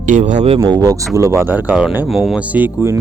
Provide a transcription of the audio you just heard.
এভাবে মৌবক্সগুলো বাঁধার কারণে মৌমাছি কুইন।